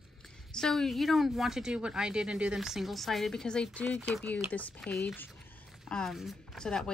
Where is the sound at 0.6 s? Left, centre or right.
Centre.